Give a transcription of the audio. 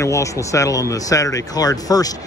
Walsh will saddle on the Saturday card first.